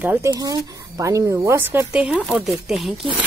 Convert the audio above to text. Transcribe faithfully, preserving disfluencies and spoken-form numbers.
निकालते हैं, पानी में वॉश करते हैं और देखते हैं कि।